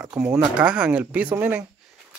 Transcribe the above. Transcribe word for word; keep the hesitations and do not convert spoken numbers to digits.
Como una caja en el piso, miren.